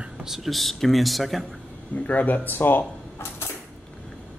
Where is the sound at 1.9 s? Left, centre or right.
Left.